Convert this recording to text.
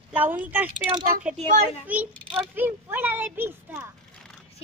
Las únicas plantas que tiene Por fin fuera de pista.